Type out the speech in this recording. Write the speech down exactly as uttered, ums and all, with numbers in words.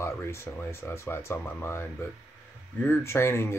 Recently, so that's why it's on my mind. But your training.